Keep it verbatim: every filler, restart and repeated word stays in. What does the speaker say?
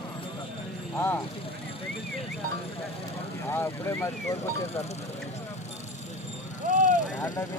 ఆ. ఆ, ఇప్పుడే మరి తోలుకొచ్చేసారు.